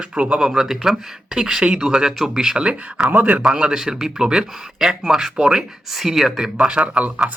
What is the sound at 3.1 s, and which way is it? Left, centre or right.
Speech, right.